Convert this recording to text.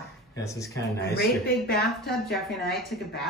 This is kind of nice. Great big bathtub. Jeffrey and I took a bath.